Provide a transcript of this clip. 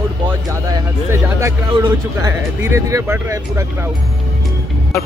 बहुत ज़्यादा है, हद से ज़्यादा क्राउड हो चुका है, धीरे धीरे बढ़ रहा है पूरा क्राउड। और।